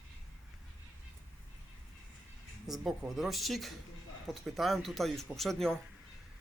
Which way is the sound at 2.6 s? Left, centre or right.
Centre.